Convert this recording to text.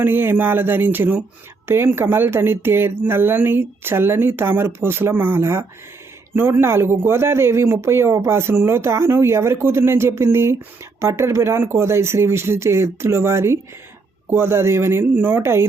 ఏ మాల ధరించెను? పేం కమల్ తనిత్తే నల్లని చల్లని తామర పూసల మాల. 104. గోదాదేవి 30వ ఉపాసనంలో తాను ఎవరి కూతురునని చెప్పింది? పట్టర్పిరాన్ కోదాయి శ్రీ విష్ణు చేతుల వారి గోదాదేవని. 105.